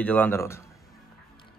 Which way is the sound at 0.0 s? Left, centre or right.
Centre.